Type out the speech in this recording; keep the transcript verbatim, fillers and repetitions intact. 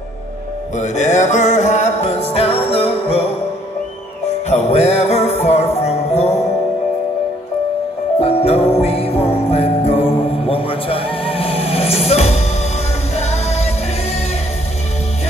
Whatever happens down the road, however far from home, I know we won't let go. One more time. A storm like this.